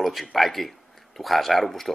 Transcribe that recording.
Τσιπάκι του Χαζάρου που στο.